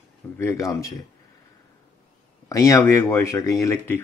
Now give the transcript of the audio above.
વેગ આમ છે. અહીંયા વેગ હોઈ શકે, ઇલેક્ટ્રિક.